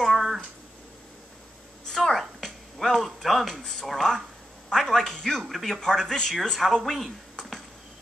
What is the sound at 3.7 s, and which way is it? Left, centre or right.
A man's voice, centre.